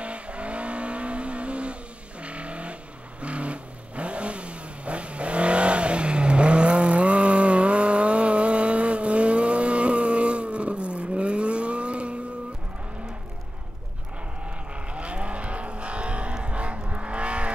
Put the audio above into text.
(no speech)